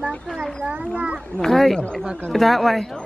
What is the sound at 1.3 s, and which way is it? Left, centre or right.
Speech, centre.